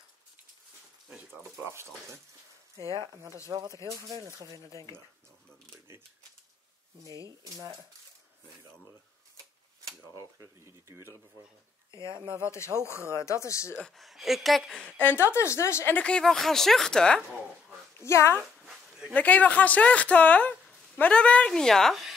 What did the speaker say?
Hij zit al op afstand, hè? Ja, maar dat is wel wat ik heel vervelend ga vinden, denk ik. Nou, dan ben ik niet. Nee, maar... Nee, de andere. Die al hoger, die duurdere bijvoorbeeld. Ja, maar wat is hogere? Dat is... Ik kijk, en dat is dus... En dan kun je wel gaan zuchten. Hoger. Ja, dan kun je wel gaan zuchten. Maar dat werkt niet, ja.